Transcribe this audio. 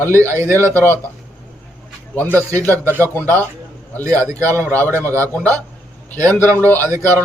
మళ్ళీ 5 ఏళ్ల తర్వాత 100 సీట్లకు తగ్గకుండా మళ్ళీ అధికారం రావడమే కాకుండా కేంద్రంలో అధికారం.